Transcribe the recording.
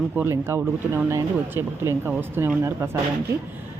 కూరలు ఇంకా ఉడుకుతూనే ఉన్నాయండి. వచ్చే భక్తులు ఇంకా వస్తూనే ఉన్నారు ప్రసాదానికి.